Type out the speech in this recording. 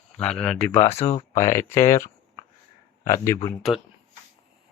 Lalo na di baso, fighter, at di buntot.